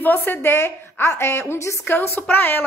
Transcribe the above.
Você dê um descanso para ela.